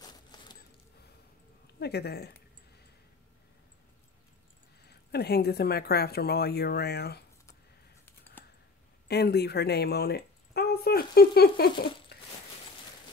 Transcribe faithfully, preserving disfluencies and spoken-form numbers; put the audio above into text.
Look at that. I'm gonna hang this in my craft room all year round and leave her name on it. Awesome.